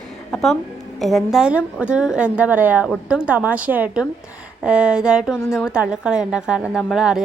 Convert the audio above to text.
അപ്പം എന്തായാലും ഒരു എന്താ പറയുക, ഒട്ടും തമാശയായിട്ടും ഇതായിട്ടൊന്നും നിങ്ങൾ തള്ളിക്കളയണ്ട. കാരണം നമ്മൾ അറിയാ.